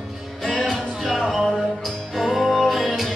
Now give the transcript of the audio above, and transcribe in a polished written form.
Heaven's daughter, oh.